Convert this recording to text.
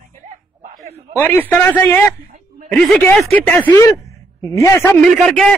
और इस तरह से ये ऋषिकेश की तहसील ये सब मिल करके।